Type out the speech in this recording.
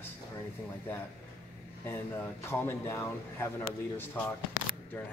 Or anything like that. And calming down, having our leaders talk during.